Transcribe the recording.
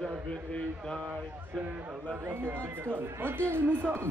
7, 8, 9, 10, 11. Okay, I think I got it. But tell me something.